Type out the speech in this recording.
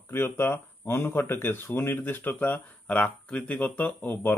সক্রিয়তা, অনুঘটকের সুনির্দিষ্টতা আর আকৃতিগত ও।